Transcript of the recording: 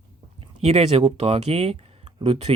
1의 제곱 더하기 루트